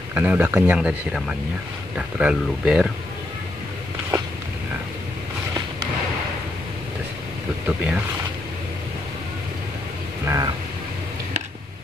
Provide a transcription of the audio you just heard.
Karena udah kenyang dari siramannya, udah terlalu luber. Nah, terus tutup ya. Nah.